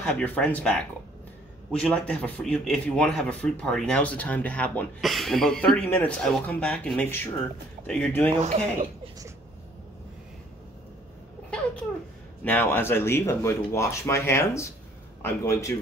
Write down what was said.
Have your friends back. Would you like to have a fruit? If you want to have a fruit party, now's the time to have one. In about 30 minutes, I will come back and make sure that you're doing okay. Thank you. Now, as I leave, I'm going to wash my hands. I'm going to